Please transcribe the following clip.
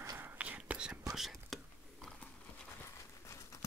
Il y a une deuxième pochette.